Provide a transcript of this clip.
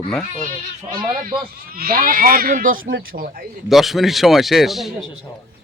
না? মানে 10 যা খাওয়ার দিবেন 10 মিনিট সময়। 10 মিনিট সময় শেষ। শেষ খাওয়া।